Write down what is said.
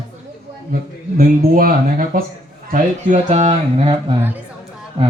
หนึ่งบัวนะครับ ก็ใช้เจือจางนะครับ